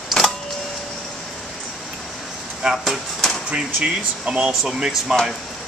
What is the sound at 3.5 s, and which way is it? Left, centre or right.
Speech, centre.